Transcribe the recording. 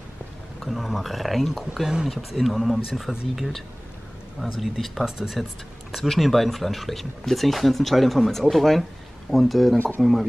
Wir können auch noch mal reingucken. Ich habe es innen auch noch mal ein bisschen versiegelt. Also die Dichtpaste ist jetzt zwischen den beiden Flanschflächen. Jetzt hänge ich die ganzen Schalldämpfer mal ins Auto rein und dann gucken wir mal, wie